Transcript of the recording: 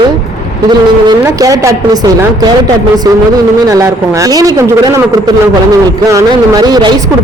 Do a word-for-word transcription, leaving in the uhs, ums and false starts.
இதில் நீங்கள் வேணும்னா கேரட் ஆட் பண்ணி செய்யலாம். கேரட் ஆட் பண்ணி செய்யும்போது இன்னுமே நல்லா இருக்குங்க. பிரியாணி கொஞ்சம் கூட நம்ம கொடுத்துடலாம் குழந்தைங்களுக்கு. ஆனால் இந்த மாதிரி ரைஸ்.